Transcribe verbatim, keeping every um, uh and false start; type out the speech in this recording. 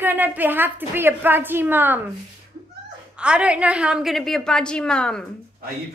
Gonna be, have to be a budgie mum. I don't know how I'm gonna be a budgie mum. Are you?